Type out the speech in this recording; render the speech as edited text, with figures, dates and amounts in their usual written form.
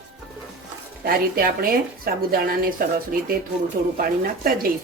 આ રીતે આપણે સાબુદાણાને સરસ રીતે થોડું થોડું પાણી નાખતા જઈશું.